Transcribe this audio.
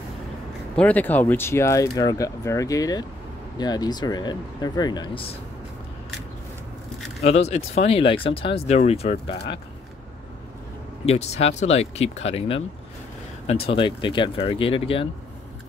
What are they called? Ritchiei variegated? Yeah, these are it. They're very nice. Oh, those, it's funny, like sometimes they'll revert back. You just have to like keep cutting them until they get variegated again.